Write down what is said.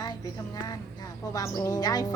ายไปทำงานค่ะ เพราะว่ามื้อนี้ยาย